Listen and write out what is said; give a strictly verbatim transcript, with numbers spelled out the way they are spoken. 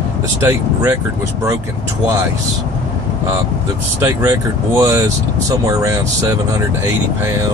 The state record was broken twice. Uh, the state record was somewhere around seven hundred eighty pounds.